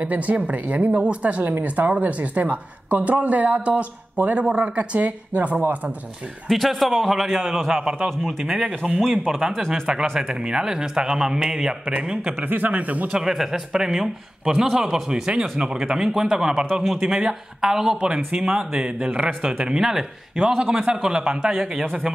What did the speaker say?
Meten siempre, y a mí me gusta, es el administrador del sistema. Control de datos, poder borrar caché de una forma bastante sencilla. Dicho esto, vamos a hablar ya de los apartados multimedia, que son muy importantes en esta clase de terminales, en esta gama media premium, que precisamente muchas veces es premium, pues no solo por su diseño, sino porque también cuenta con apartados multimedia algo por encima del resto de terminales. Y vamos a comenzar con la pantalla, que ya os decíamos.